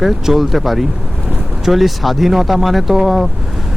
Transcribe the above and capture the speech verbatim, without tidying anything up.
চলতে পারি। চলি, স্বাধীনতা মানে তো।